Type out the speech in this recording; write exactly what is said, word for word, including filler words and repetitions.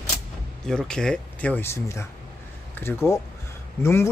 이렇게 되어 있습니다. 그리고 눈.